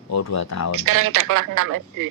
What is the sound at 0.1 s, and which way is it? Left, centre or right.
Speech, left.